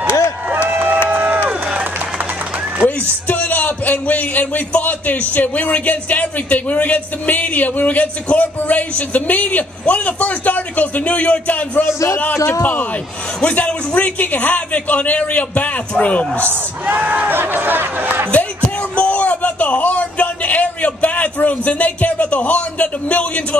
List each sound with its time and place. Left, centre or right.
0.0 s a sound: left
0.5 s run: right
2.8 s music: left
3.3 s a man's voice: left
13.4 s a man's voice: left
16.8 s speech: right
18.3 s music: left